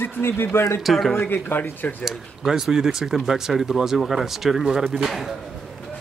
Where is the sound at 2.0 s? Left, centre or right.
Centre.